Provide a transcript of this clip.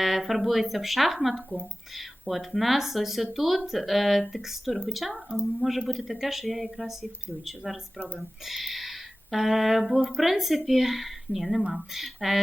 Фарбується в шахматку. От, в нас ось отут текстура, хоча може бути таке, що я якраз і включу. Зараз спробуємо. Бо, в принципі, ні, нема.